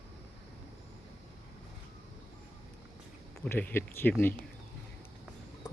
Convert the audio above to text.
ผู้ใดเห็นคลิปนี้